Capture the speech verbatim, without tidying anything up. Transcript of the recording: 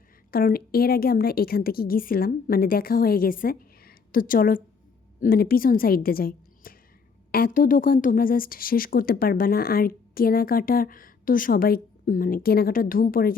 কারণ এর আগে আমরা এখান থেকে গেছিলাম, মানে দেখা হয়ে গেছে। তো চলো মানে পিছন সাইড দিয়ে যাই। এত দোকান তোমরা জাস্ট শেষ করতে পারবা না। আর কেনাকাটা তো সবাই মানে কেনাকাটার ধুম পড়ে।